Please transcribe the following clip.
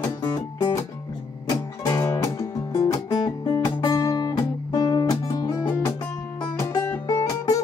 (no speech)